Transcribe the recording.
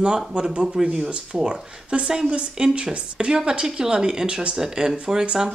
Not what a book review is for. The same with interests. If you're particularly interested in, for example,